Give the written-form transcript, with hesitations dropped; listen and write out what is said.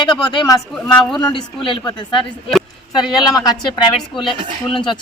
లేకపోతే మా ఊరు నుండి స్కూల్ వెళ్ళిపోతుంది సార్. సార్, ఇవాళ మాకు వచ్చే ప్రైవేట్ స్కూల్ నుంచి వచ్చే.